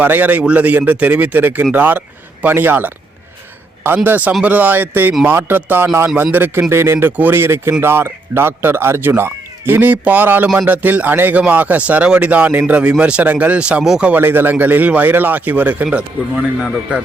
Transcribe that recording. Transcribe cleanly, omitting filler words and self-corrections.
வரையறை உள்ளது என்று தெரிவித்திருக்கின்றார் பணியாளர். அந்த சம்பிரதாயத்தை மாற்றத்தான் நான் வந்திருக்கின்றேன் என்று கூறியிருக்கின்றார் டாக்டர் அர்ஜுனா. இனி பாராளுமன்றத்தில் அநேகமாக சரவடிதான் என்ற விமர்சனங்கள் சமூக வலைதளங்களில் வைரலாகி வருகின்றது. குட் மார்னிங், நான் டாக்டர்.